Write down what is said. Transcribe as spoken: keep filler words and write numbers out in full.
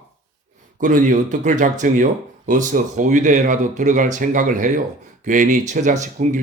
그러니 어떡할 작정이요? 어서 호위대라도 들어갈 생각을 해요. 괜히 처자식 굶길.